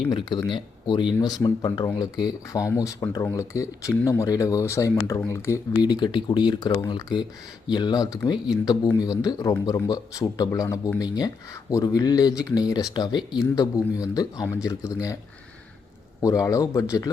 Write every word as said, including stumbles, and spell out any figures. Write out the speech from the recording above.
இருக்குதுங்க. ஒரு இன்வெஸ்ட்மெண்ட் பண்ணுறவங்களுக்கு, ஃபார்ம் ஹவுஸ் பண்ணுறவங்களுக்கு, சின்ன முறையில் விவசாயம் பண்ணுறவங்களுக்கு, வீடு கட்டி குடியிருக்கிறவங்களுக்கு எல்லாத்துக்குமே இந்த பூமி வந்து ரொம்ப ரொம்ப சூட்டபுளான பூமிங்க. ஒரு வில்லேஜுக்கு நியரஸ்ட்டாகவே இந்த பூமி வந்து அமைஞ்சிருக்குதுங்க. ஒரு அளவு பட்ஜெட்டில்.